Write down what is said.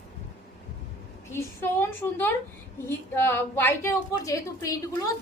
ভীষণ সুন্দর। হোয়াইটের ওপর যেহেতু প্রিন্টগুলো।